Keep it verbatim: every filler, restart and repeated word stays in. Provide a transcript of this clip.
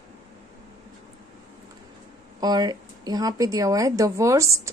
और यहाँ पे दिया हुआ है the worst.